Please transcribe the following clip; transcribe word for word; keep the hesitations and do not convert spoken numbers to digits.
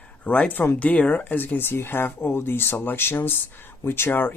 Right from there, as you can see, you have all these selections which are